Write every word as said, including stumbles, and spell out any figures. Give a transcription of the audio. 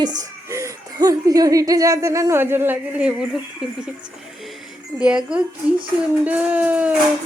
তোমার পিওরিটা যাতে না নজর লাগে, লেবু ঢুকিয়ে দিয়েছে। দেখো কি সুন্দর।